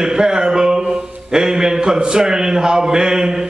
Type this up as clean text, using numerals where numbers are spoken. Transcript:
A parable, amen, concerning how men